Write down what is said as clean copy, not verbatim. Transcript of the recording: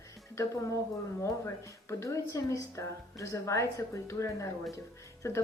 За допомогою мови будуються міста, розвивається культура народів. За